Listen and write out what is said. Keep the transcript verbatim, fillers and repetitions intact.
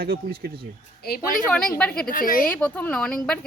আগে পুলিশ কেটেছে? পুলিশ অনেকবার কেটেছে, এই প্রথম না, অনেকবার।